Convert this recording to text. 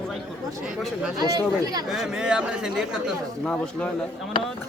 বসতে হবে। না বসলে হয় না।